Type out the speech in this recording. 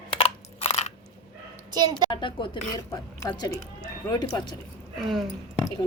చింత టమాటా కొత్తిమీర పచ్చడి, రోటి పచ్చడి. ఇక.